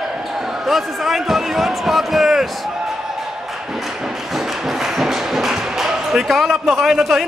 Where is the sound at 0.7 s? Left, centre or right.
Centre.